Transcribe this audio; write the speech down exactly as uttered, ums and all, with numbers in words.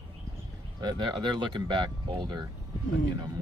They're, they're looking back older, like, you know.